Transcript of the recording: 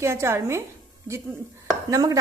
के अचार में नमक।